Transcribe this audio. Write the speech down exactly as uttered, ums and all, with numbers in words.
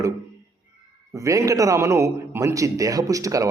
వెంకటరామను మంచి దేహపుష్టి కలవాడు.